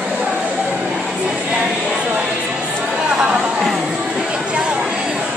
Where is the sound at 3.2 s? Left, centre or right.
Right.